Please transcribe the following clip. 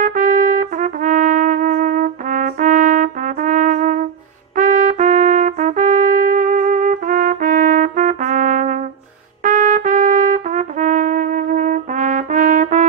(no speech)